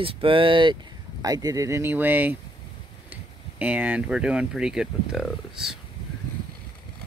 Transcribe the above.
But I did it anyway, and we're doing pretty good with those.